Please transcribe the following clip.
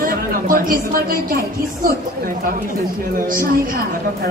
ต้นคริสต์มาสก็ใหญ่ที่สุด ใน Southeast Asia เลย ใช่ค่ะ แล้วก็